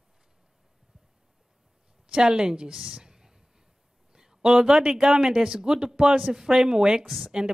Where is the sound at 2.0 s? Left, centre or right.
Right.